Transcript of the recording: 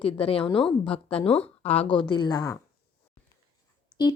ಇದ್ದರೆ ಅವನು ಭಕ್ತನು ಆಗೋದಿಲ್ಲ. ಈ.